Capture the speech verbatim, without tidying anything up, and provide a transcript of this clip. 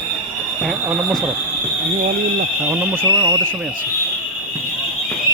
হ্যাঁ, আমার নাম মোশাররফ। আমি ওয়ালিউল্লাহ। হ্যাঁ, আমার নাম মোশাররফ, আমাদের সময় আছে।